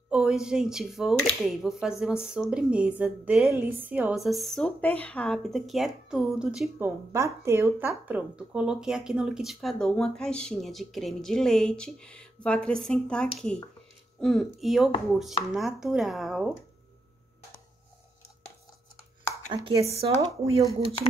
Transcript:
Oi, gente, voltei. Vou fazer uma sobremesa deliciosa, super rápida, que é tudo de bom. Bateu, tá pronto. Coloquei aqui no liquidificador uma caixinha de creme de leite. Vou acrescentar aqui um iogurte natural. Aqui é só o iogurte.